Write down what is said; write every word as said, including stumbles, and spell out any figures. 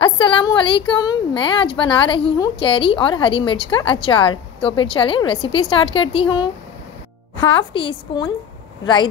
अस्सलामुअलैकुम, मैं आज बना रही हूँ कैरी और हरी मिर्च का अचार। तो फिर चलें रेसिपी स्टार्ट करती हूँ। हाफ टी स्पून राई।